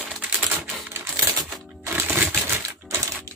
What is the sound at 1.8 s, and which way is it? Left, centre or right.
Music, right.